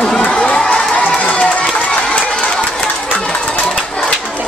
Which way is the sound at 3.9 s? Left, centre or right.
Centre.